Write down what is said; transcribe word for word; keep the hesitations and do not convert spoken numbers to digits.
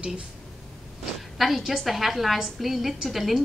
That is just the headlines. Please click to the link.